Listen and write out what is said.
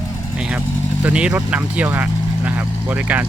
นี่ครับ ตัวนี้รถนำเที่ยวครับนะครับ บริการ